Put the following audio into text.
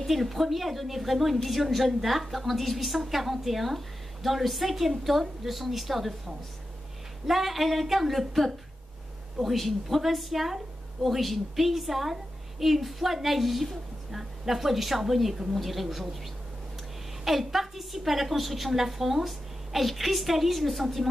Été le premier à donner vraiment une vision de Jeanne d'Arc en 1841, dans le cinquième tome de son Histoire de France. Là, elle incarne le peuple, origine provinciale, origine paysanne et une foi naïve, hein, la foi du charbonnier, comme on dirait aujourd'hui. Elle participe à la construction de la France, elle cristallise le sentiment.